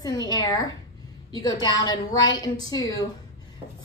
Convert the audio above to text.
In the air, you go down and right into.